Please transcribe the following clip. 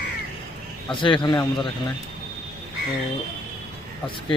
আছে এখানে, আমাদের এখানে। তো আজকে।